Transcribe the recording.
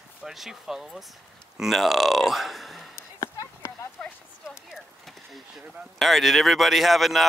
Why did she follow us? No. She's stuck here. That's why she's still here. Are you sure about it? All right, did everybody have enough?